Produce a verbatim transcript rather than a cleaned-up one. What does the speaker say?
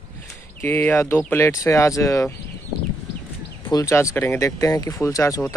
कि या दो प्लेट से आज फुल चार्ज करेंगे, देखते हैं कि फुल चार्ज होता।